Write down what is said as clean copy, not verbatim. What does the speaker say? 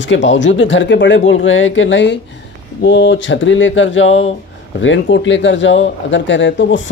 उसके बावजूद भी घर के बड़े बोल रहे हैं कि नहीं, वो छतरी लेकर जाओ, रेनकोट लेकर जाओ, अगर कह रहे हैं तो वो।